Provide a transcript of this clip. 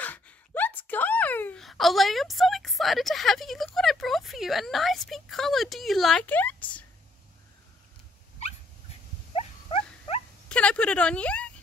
Let's go. Oh, Lady, I'm so excited to have you. Look what I brought for you. A nice pink collar. Do you like it? Can I put it on you?